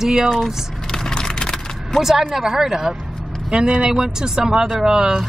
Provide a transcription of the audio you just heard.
Deals, which I've never heard of. And then they went to some other